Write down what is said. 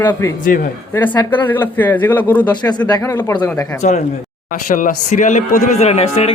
Free. জি ভাই। তো এটা সেট করেন, যেগুলো যেগুলো গরু দর্শক আজকে দেখান, ওগুলো পর্যায়ে দেখান। চলেন ভাই। মাশাআল্লাহ, সিরিয়ালে প্রথমে যেটা নিয়ে আসছেন এটা।